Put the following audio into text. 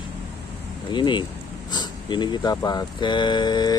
Yang ini kita pakai.